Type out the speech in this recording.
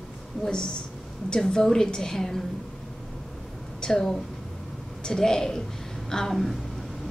Was devoted to him till today.